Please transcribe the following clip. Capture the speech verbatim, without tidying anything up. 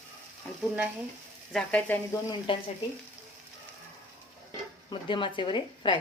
आणि पुन्हा हे झाकायचं आणि दोन मिनिटांसाठी मध्यम आचेवर हे फ्राय.